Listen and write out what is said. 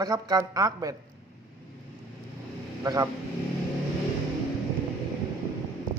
นะครับการ arc แบต นะครับ